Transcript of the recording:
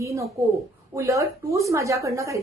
नको, उलट तूच माझ्याकडनं काही.